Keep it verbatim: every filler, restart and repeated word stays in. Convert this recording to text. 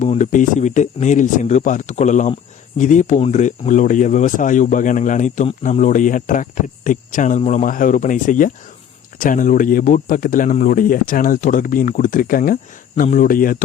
கொண்டு பேசிவிட்டு நேரில் சென்று பார்த்து கொள்ளலாம். இதே போன்று உங்களுடைய விவசாய உபகரணங்கள் அனைத்தும் நம்மளுடைய tractor tech channel மூலமாக விற்பனை செய்ய சேனலுடைய போர்ட் பக்கத்தில் நம்மளுடைய சேனல் தொடர்பு எண் கொடுத்துருக்காங்க. நம்மளுடைய.